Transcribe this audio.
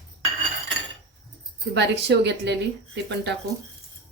ही बारीक शेव घेतलेली ते पण टाकू.